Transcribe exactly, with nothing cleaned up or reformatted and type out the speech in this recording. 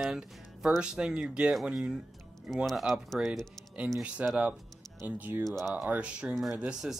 First thing you get when you, you wanna upgrade in your setup and you uh, are a streamer, this is